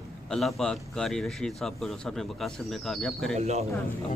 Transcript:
अल्लाह पाक कारी रशीद साहब को जो सब मकासद में कामयाब करे।